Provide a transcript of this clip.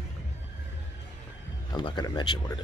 I'm not going to mention what it